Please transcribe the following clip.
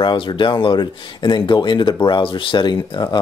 Browser downloaded, and then go into the browser setting.